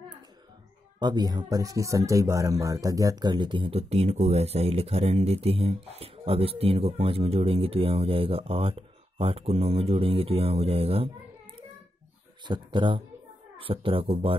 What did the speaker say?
अब यहाँ पर इसकी संचयी बारंबारता ज्ञात कर लेते हैं। तो 3 को वैसा ही लिखा रहने देते हैं। अब इस 3 को 5 में जोड़ेंगे तो यहाँ हो जाएगा 8, 8 को 9 में जोड़ेंगे तो यहाँ हो जाएगा 17, 17 को 12।